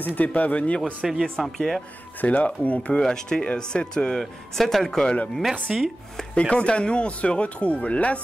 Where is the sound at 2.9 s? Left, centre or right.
Centre.